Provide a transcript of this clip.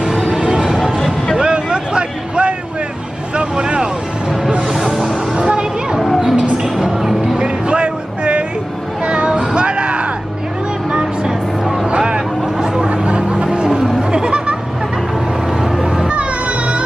Well, it looks like you're playing with someone else. What I do? I'm just kidding. Can you play with me? No. Why not? You're really obnoxious. All right.